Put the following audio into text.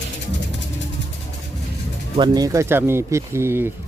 วันนี้ก็จะมีพิธี